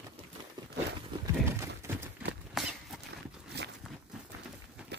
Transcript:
Yeah.